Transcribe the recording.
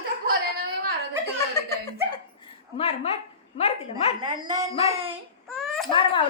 पोरांना मी मारत होते गौरीताईंच्या. मार मार मार तिला, मार. नाही, नाही, मार. नाही. मार.